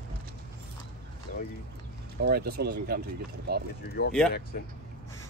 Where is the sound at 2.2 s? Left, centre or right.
Right.